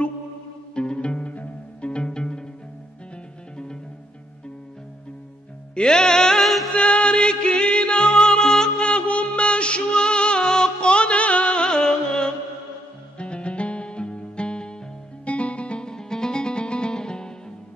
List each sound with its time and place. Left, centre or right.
0.7 s music: left
1.3 s pizzicato: left
1.9 s pizzicato: left
5.8 s music: centre
6.4 s music: centre
6.7 s music: left
8.8 s music: left